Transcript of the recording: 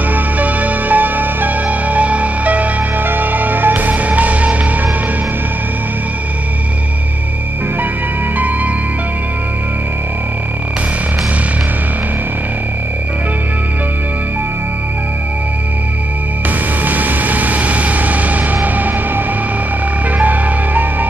(no speech)